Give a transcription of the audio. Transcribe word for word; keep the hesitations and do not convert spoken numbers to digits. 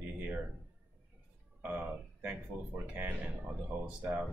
Be here. Uh, thankful for Ken and all the whole staff.